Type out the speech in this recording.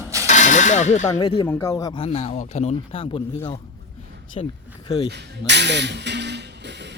สรุปแล้วคือตั้งเวทีหมองเก่าครับหันหน้าออกถนนทางพุ่นคือเก่า เช่นเคยเหมือนเดิม